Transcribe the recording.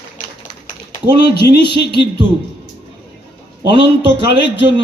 কোনো জিনিসই কিন্তু অনন্তকালের জন্য।